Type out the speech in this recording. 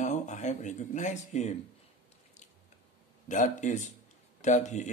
Now I have recognized him. That is, that he.